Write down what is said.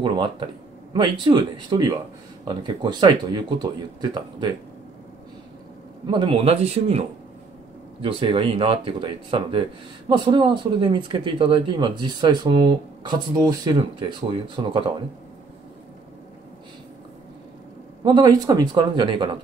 ころもあったり、まあ一部ね、一人は結婚したいということを言ってたので、まあでも同じ趣味の女性がいいなっていうことは言ってたので、まあそれはそれで見つけていただいて、今実際その活動をしてるので、そういう、その方はね。まあだからいつか見つかるんじゃねえかなと。